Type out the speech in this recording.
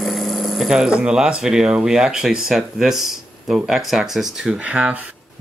Because in the last video we actually set this, the x-axis, to half.